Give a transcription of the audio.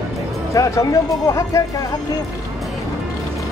자, 정면 보고 하트 할까요? 하트.